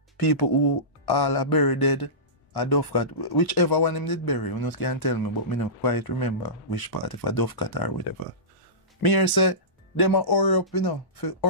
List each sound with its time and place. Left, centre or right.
0.2 s speech: left
9.0 s speech: left